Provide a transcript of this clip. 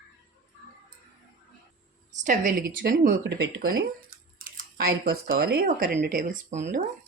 Stove వెలిగించుకొని మూకుడు పెట్టుకొని ఆయిల్ పోసుకోవాలి. ఒక 2 టేబుల్ స్పూన్లు.